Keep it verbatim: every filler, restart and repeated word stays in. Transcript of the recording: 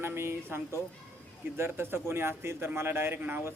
मी सांगतो की जर तसं कोणी असतील तर मला डायरेक्ट नावच.